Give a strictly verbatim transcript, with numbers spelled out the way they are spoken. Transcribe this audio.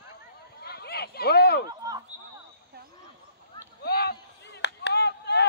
Ô!